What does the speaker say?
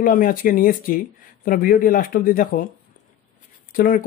আমি আজকে নিয়ে এসেছি, তোমরা ভিডিওটি লাস্ট অবধি দেখো। চলো।